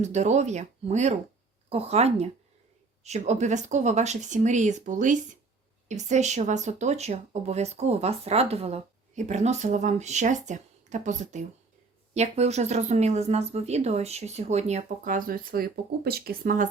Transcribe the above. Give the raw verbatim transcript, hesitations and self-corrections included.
Здоров'я, миру, кохання, щоб обов'язково ваші всі мрії збулись і все, що вас оточує, обов'язково вас радувало і приносило вам щастя та позитив. Як ви вже зрозуміли з назви відео, що сьогодні я показую свої покупочки з магазину.